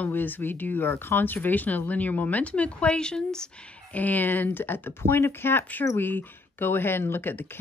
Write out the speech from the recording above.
Is we do our conservation of linear momentum equations, and at the point of capture, we go ahead and look at the